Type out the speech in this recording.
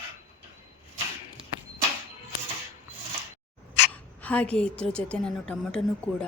ಹಾಗೆ ಇದ್ರ ಜೊತೆ ನಾನು ಟೊಮೊಟೊನೂ ಕೂಡ.